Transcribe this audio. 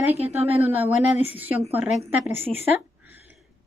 Que tomen una buena decisión correcta, precisa.